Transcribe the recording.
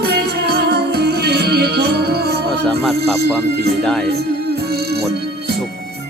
ก็สามารถปรับความถี่ได้ หมดทุก